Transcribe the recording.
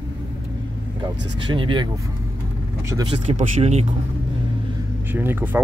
Gałce skrzyni biegów. A przede wszystkim po silniku. Silniku.